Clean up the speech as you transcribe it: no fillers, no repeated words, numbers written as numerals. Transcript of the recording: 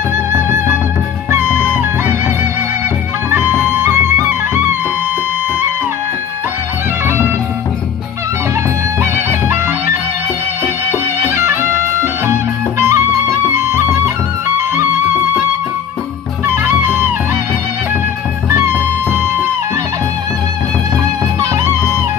(no speech)